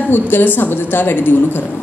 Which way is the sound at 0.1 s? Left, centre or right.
Left.